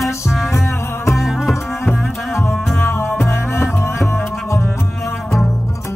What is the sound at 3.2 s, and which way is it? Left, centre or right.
Music, left.